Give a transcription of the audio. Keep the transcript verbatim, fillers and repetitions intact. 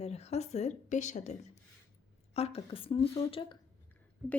Hazır beş adet arka kısmımız olacak.